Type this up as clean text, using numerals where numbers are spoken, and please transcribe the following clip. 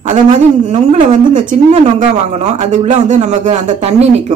அதை மாதிரி நொங்குல வந்து இந்த சின்ன நொங்கா வாங்கணும். அது உள்ள வந்து நமக்கு அந்த தண்ணி நிற்கும்.